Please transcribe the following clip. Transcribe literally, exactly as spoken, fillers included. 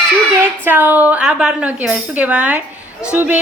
શુભેચ્છાઓ. આભાર ન કહેવાય, શું કહેવાય? શુભે.